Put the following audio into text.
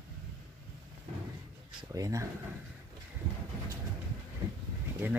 So ayan na. Ayan na.